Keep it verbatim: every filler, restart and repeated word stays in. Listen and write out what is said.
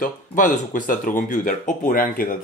Vado su quest'altro computer oppure anche da.